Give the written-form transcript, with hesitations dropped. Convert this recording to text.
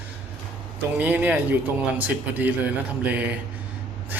ตรงนี้เนี่ยอยู่ตรงรังสิตพอดีเลยแล้วทำเล